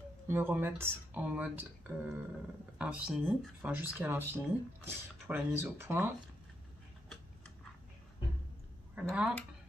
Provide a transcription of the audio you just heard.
Me remettre en mode infini, enfin jusqu'à l'infini, pour la mise au point. Voilà.